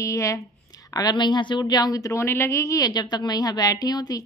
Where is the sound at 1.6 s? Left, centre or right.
Left.